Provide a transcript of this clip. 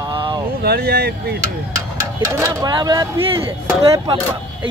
मुंह भर जाए एक पीस में। इतना बड़ा बड़ा पीस तो ये।